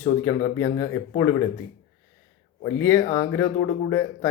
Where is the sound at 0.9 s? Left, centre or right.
Centre.